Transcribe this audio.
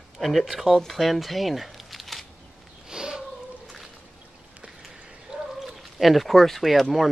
And it's called Plantain. And of course we have more